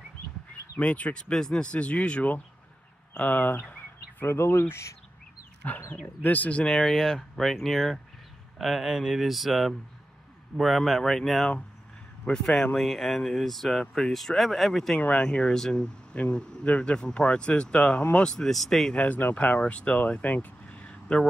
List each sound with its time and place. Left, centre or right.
0.7 s speech: left
1.3 s speech: centre
3.2 s a sound: left
4.3 s speech: left
5.6 s speech: left
6.6 s speech: centre
15.0 s speech: left
15.2 s speech: centre
18.5 s speech: centre
18.9 s speech: left
19.6 s speech: left